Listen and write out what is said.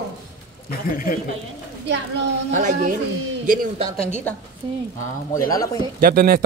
Diablo, no. A la Jenny. Jenny, un tanguita. Sí. Ah, modelala pues. Ya tenés.